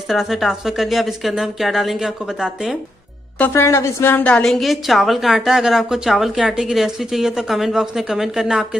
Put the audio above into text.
इस तरह से ट्रांसफर कर लिया। अब इसके अंदर हम क्या डालेंगे आपको बताते हैं। तो फ्रेंड अब इसमें हम डालेंगे चावल का आटा। अगर आपको चावल के आटे की रेसिपी चाहिए तो कमेंट बॉक्स में कमेंट करना, आपके